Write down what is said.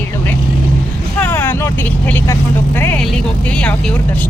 ಹೇಳವ್ರೆ. ನೋಡ್ತೀವಿ ಎಲ್ಲಿಗೆ ಕರ್ಕೊಂಡು ಹೋಗ್ತಾರೆ, ಎಲ್ಲಿಗೆ ಹೋಗ್ತೀವಿ, ಯಾವ ದೇವ್ರ ದರ್ಶನ.